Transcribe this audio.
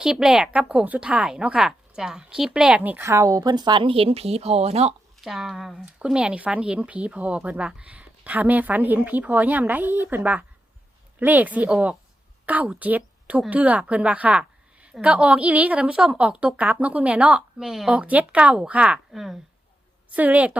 คลิปแรกกับโค้งสุดท้ายเนาะค่ะ จ้ะ คลิปแรกนี่เขาเพิ่นฝันเห็นผีพอเนาะ จ้า คุณแม่นี่ฝันเห็นผีพอเพิ่นว่า ถ้าแม่ฝันเห็นผีพอยามใดเพิ่นว่า เลขสิออก97ทุกเทื่อเพิ่นว่าค่ะ ก็ออกอีหลีค่ะท่านผู้ชมออกตัวกลับเนาะคุณแม่เนาะ แม่ ออก79ค่ะ อืม ซื้อเลข